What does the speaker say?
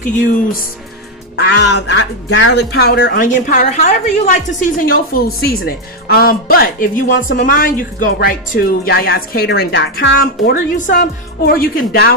You can use garlic powder, onion powder, however you like to season your food, season it. But if you want some of mine, you could go right to yayascatering.com, order you some, or you can